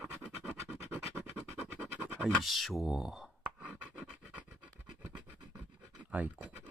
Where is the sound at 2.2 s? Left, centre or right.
Centre.